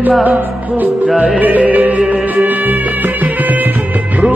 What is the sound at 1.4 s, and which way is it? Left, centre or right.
Music, right.